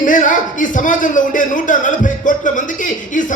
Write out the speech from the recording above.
మేళ ఈ సమాజంలో ఉండే 140 కోట్ల మందికి ఈ.